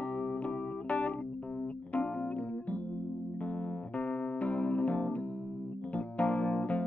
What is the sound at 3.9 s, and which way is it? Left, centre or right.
Electric piano, left.